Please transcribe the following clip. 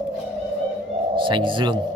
Xanh dương.